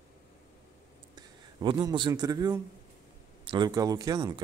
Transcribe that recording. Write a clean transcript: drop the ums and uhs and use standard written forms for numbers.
В одному з інтерв'ю Левка Лук'яненка.